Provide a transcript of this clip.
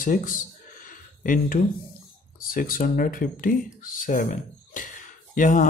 6 into 657। यहाँ।